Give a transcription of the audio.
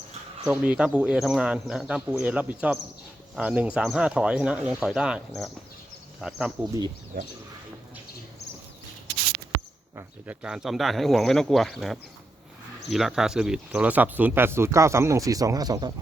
โชคดีก้ามปู A ทำงานนะก้ามปู A รับผิดชอบ135ถอยนะยังถอยได้นะครับ ขาดก้ามปู B นะครับ เดี๋ยวจัดการซ่อมได้ให้ห่วงไม่ต้องกลัวนะครับ วีระคาร์เซอร์วิสโทรศัพท์ 0809314252 ครับ